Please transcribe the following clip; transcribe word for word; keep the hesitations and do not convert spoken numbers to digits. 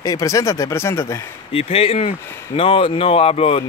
Hey, preséntate, preséntate. Y Peyton, no, no hablo.